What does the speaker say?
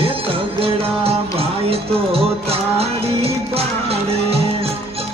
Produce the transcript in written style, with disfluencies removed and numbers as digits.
તગડા ભાઈ તો તાળી પાડે.